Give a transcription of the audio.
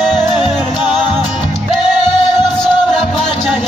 Pero sobra.